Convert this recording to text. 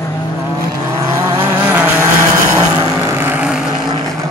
(no speech)